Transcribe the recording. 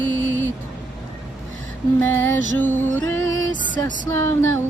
Не журися, славна.